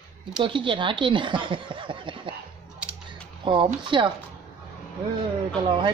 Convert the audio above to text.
อีกตัวขี้เกียจหากิน ผอมเชียว ก็เราให้